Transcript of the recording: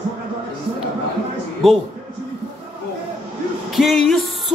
Gol. Que isso?